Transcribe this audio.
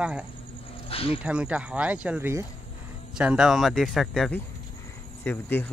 है, मीठा मीठा हवाएं चल रही है। चंदा मामा देख सकते हैं अभी सिर्फ देख।